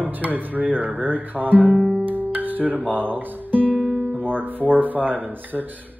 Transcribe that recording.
2, and 3 are very common student models. The Mark 4, 5, and 6